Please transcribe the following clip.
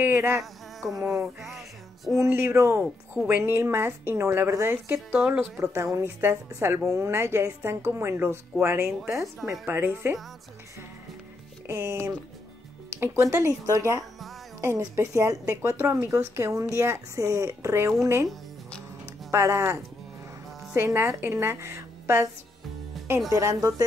Era como un libro juvenil más y no, la verdad es que todos los protagonistas, salvo una, ya están como en los 40, me parece. Y cuenta la historia en especial de cuatro amigos que un día se reúnen para cenar en una paz enterándote.